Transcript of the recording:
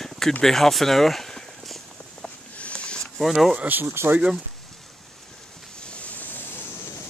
Could be half an hour. Oh no, this looks like them.